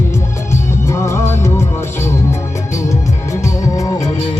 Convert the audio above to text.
ভালোবাসো তুমি মোরে।